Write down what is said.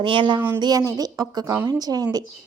ఎలా ఉంది అనేది ఒక్క కామెంట్ చేయండి.